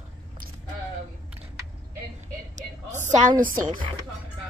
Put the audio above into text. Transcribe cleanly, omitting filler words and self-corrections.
And also Sound is safe. We're talking about.